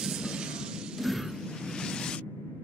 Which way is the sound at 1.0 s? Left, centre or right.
Centre.